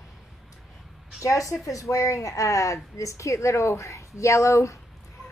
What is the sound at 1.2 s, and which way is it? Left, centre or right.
Speech, left.